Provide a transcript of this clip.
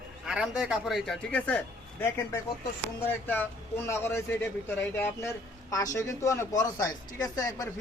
আরামদায়ক কাপড় এটা, ঠিক আছে? দেখেন ভাই কত সুন্দর একটা ওড়না করা হয়েছে এটার ভিতরে। এটা আপনার পাশে কিন্তু অনেক বড় সাইজ, ঠিক আছে? একবার।